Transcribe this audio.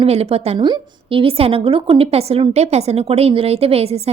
వెళ్ళిపోతాను. ఇవి శనగలు, కొన్ని పెసలు ఉంటే పెసలు కూడా ఇందులో అయితే వేసేసాను.